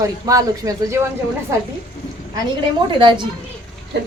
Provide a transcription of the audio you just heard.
Sorry, महालक्ष्मीचं जेवण जेवण्यासाठी. आणि इकडे मोठे दाजी.